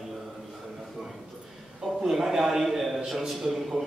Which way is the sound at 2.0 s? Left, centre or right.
Centre.